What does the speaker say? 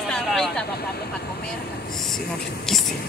Está rica, papá, para comer. Sí, son riquísimas.